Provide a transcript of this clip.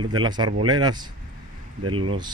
De las arboleras, de los